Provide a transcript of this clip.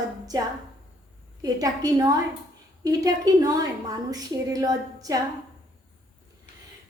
লজ্জা? এটা কি নয়, এটা কি নয় মানুষের লজ্জা?